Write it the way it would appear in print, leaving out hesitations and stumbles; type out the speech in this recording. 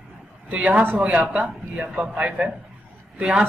तो यहाँ से हो गया आपका, ये आपका 5 है, तो यहाँ।